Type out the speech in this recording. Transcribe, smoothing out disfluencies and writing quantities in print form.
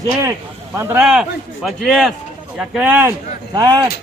1, 15, 25, 51, 60.